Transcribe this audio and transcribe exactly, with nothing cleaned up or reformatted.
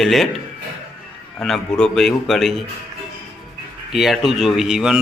Late. અને ભૂરો ભાઈ શું કરે? ટેટુ જોવી ઈવન.